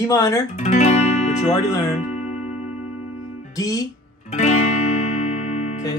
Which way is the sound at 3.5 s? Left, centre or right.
Centre.